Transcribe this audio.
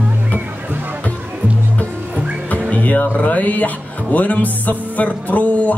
يا رايح وين مسفر تروح.